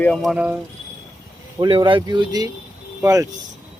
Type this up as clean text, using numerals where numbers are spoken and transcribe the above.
અમને ફૂલ એવરાવી પીવું હતી પલ્સ.